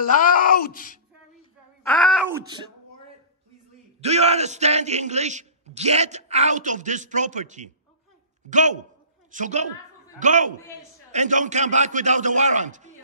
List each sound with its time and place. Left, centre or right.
0.1 s groan: left
1.9 s groan: centre
2.2 s speech: centre
4.0 s speech: centre